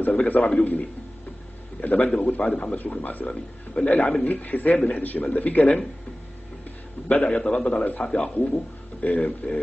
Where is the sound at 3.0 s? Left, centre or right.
Left.